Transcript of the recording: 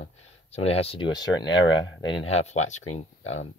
Somebody has to do a certain era. They didn't have flat screen.